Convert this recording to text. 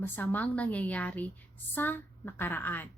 Masamang nangyayari sa nakaraan.